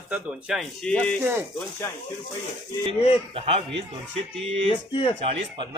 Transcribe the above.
280, 280 रुपये, 10, 20, 230, 40, 50.